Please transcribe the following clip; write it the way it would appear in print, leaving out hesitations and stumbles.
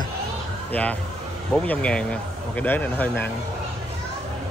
Dạ, 400.000 nè. Một cái đế này nó hơi nặng.